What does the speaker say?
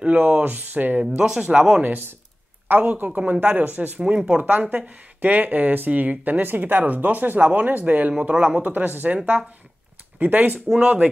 Los dos eslabones. Algo que comentarios es muy importante que si tenéis que quitaros dos eslabones del Motorola Moto 360, quitéis uno de